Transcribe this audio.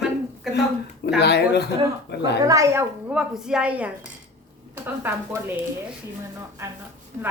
มันก็ต้อง มันหลายเนาะ มันหลาย ข้อยก็ไล่เอา กูว่ากูสิได้หยัง ก็ต้องตามกฎแหละ 40,000 เนาะ อันเนาะ หล